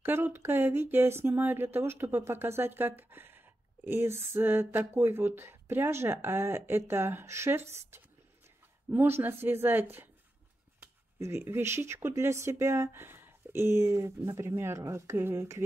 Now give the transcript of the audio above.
Короткое видео я снимаю для того, чтобы показать, как из такой вот пряжи, а это шерсть, можно связать вещичку для себя и, например, к